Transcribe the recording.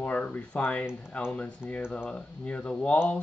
More refined elements near the wall.